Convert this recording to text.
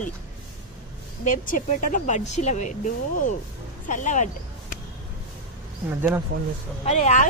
మేము చెప్పేటోళ్ళ మనుషులమే, నువ్వు చల్లబడ్డ. మధ్యాహ్నం ఫోన్ చేస్తాను. అరే.